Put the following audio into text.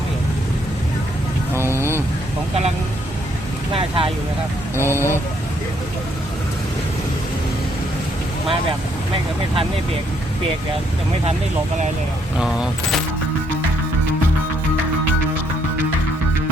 อืม ผมกำลังหน้าชายอยู่เลยครับ อืม มาแบบไม่ทันได้เบรกเบรกเดี๋ยวจะไม่ทันได้หลบอะไรเลย อ๋อ